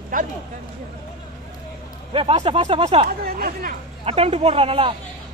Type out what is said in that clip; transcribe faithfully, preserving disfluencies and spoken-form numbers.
ஏய், ஃபாஸ்டா ஃபாஸ்டா ஃபாஸ்டா அட்டெம்ப்ட் போடுறா நல்லா.